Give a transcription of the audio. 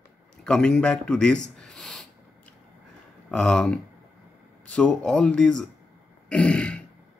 Coming back to this, so all these